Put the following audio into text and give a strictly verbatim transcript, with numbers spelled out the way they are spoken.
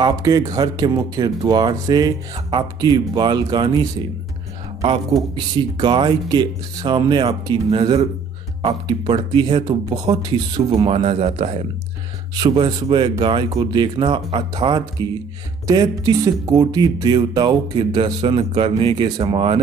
आपके घर के मुख्य द्वार से, आपकी बालकनी से आपको किसी गाय के सामने आपकी नज़र आपकी पड़ती है तो बहुत ही शुभ माना जाता है। सुबह सुबह गाय को देखना अर्थात कि तैंतीस कोटि देवताओं के दर्शन करने के समान।